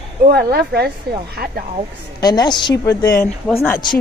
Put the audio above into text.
Oh, I love Red Seal hot dogs. And that's cheaper than, well, it's not cheaper.